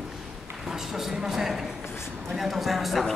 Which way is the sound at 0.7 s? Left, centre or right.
Centre.